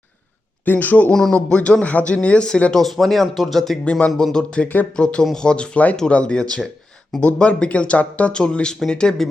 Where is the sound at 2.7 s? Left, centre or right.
Centre.